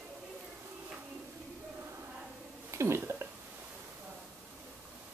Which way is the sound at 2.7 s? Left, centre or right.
Right.